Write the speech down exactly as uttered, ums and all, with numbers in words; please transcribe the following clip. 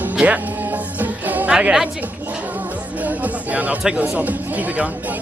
Yeah. Okay. Magic. Yeah, and I'll take this off. Keep it going.